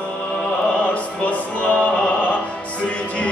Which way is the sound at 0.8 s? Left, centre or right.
Left.